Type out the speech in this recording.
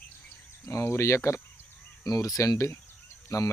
1 acre 100 send நம்ம.